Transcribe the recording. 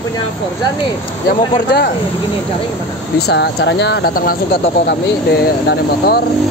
Punya Forza nih. Yang mau Forza begini caranya gimana? Bisa, caranya datang langsung ke toko kami di Dane Motor.